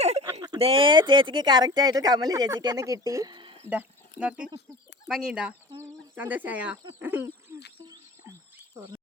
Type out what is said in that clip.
ദേ ചേച്ചിക്ക് കറക്റ്റ് ആയിട്ട് കമ്മല് ചേച്ചിക്ക് തന്നെ കിട്ടി. ഇതാ നോക്ക്, ഭംഗിയുണ്ടോ? സന്തോഷായോ?